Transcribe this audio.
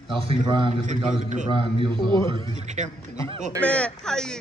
I'll see Brian this week. I'll just get Brian Neal's trophy. Man, how you?